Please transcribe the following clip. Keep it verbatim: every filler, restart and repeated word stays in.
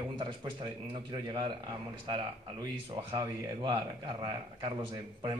Pregunta-respuesta. No quiero llegar a molestar a, a Luis o a Javi, a Eduard, a Carra, a Carlos de ponerme.